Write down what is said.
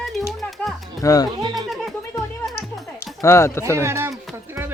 लिहू नका. हां. हे नाही तर हे तुम्ही दोन्हीवर हात ठेवताय. हां, तसं नाही.